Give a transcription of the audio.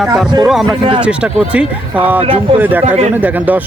তারপরও আমরা কিন্তু চেষ্টা করছি জুম করে দেখার জন্য। দেখেন।